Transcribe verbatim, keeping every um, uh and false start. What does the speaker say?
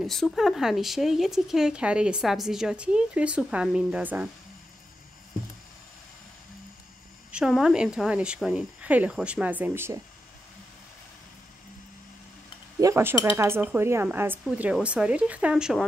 سوپم همیشه یه تیکه کره سبزیجاتی توی سوپم میندازم. شما هم امتحانش کنین، خیلی خوشمزه می‌شه. یه قاشق غذاخوری هم از پودر عصاره ریختم. شما.